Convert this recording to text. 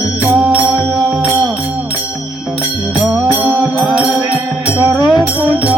पाया, भक्तिभावे करो पूजा.